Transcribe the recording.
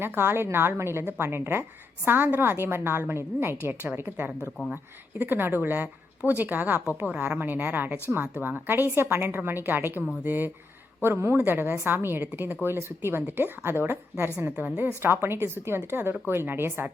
காலையில் 4 மணிலேருந்து 12:30, சாயந்தரம் அதே மாதிரி 4 மணிலேருந்து நைட்டு 8:30 வரைக்கும் திறந்துருக்கோங்க. இதுக்கு நடுவில் பூஜைக்காக அப்பப்போ ஒரு அரை மணி நேரம் அடைச்சி மாற்றுவாங்க. கடைசியாக 12:30 மணிக்கு அடைக்கும் போது ஒரு 3 தடவை சாமியை எடுத்துகிட்டு இந்த கோயிலை சுற்றி வந்துட்டு அதோட தரிசனத்தை வந்து ஸ்டாப் பண்ணிவிட்டு சுற்றி வந்துட்டு அதோட கோயில் நடைய.